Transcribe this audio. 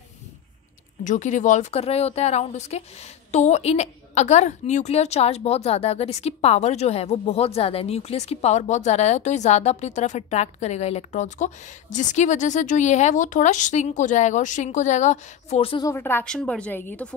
जो कि रिवॉल्व कर रहे होते हैं अराउंड उसके। तो इन अगर न्यूक्लियर चार्ज बहुत ज़्यादा, अगर इसकी पावर जो है वो बहुत ज़्यादा है, न्यूक्लियस की पावर बहुत ज़्यादा है, तो ये ज़्यादा अपनी तरफ अट्रैक्ट करेगा इलेक्ट्रॉन्स को, जिसकी वजह से जो ये है वो थोड़ा श्रिंक हो जाएगा, और श्रिंक हो जाएगा, forces of attraction बढ़ जाएगी। तो।